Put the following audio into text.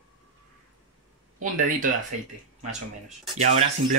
Un dedito de aceite, más o menos. Y ahora simplemente